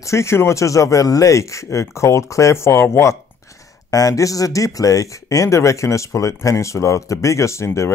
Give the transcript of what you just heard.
3 kilometers of a lake called Kleifarvatn. And this is a deep lake in the Reykjanes Peninsula, the biggest in the